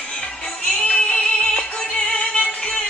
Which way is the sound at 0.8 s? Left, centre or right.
Left.